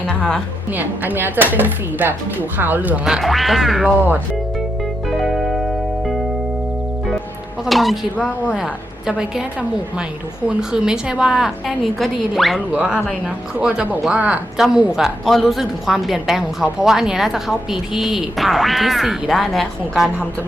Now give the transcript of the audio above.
นะคะ เนี่ย อันเนี้ยจะเป็นสีแบบผิวขาวเหลืองอะก็คือรอด ก็กำลังคิดว่าโอ้ยอะจะไปแก้จมูกใหม่ทุกคน คือไม่ใช่ว่าแค่นี้ก็ดีแล้วหรือว่าอะไรนะ คือโอจะบอกว่าจมูกอะออยรู้สึกถึงความเปลี่ยนแปลงของเขา เพราะว่าอันเนี้ยน่าจะเข้าปีที่3ที่4ได้แล้วของการทำจ